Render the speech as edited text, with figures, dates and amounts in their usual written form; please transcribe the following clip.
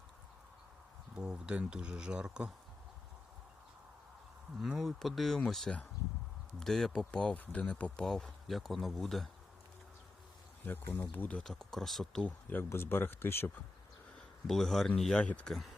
Бо вдень дуже жарко. Ну і подивимося, де я попав, де не попав, як воно буде. Як воно буде, таку красоту, як би зберегти, щоб були гарні ягідки.